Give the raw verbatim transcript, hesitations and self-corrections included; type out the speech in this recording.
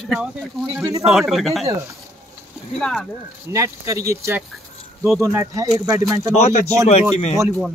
फिलहाल नेट करिए चेक। दो दो नेट है, एक बैडमिंटन और ये बहुत अच्छी क्वालिटी में है। वॉलीबॉल।